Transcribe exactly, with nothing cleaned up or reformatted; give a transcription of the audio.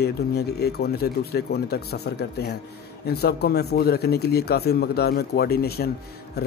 दुनिया के एक कोने से दूसरे कोने तक सफ़र करते हैं। इन सब को महफूज रखने के लिए काफ़ी मकदार में कोऑर्डिनेशन।